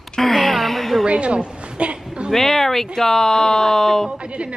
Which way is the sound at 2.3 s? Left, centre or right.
Centre.